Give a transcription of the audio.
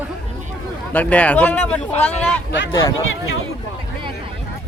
ดักแด้คน ทวงแล้วมันทวงแล้ว ดักแด้ครับ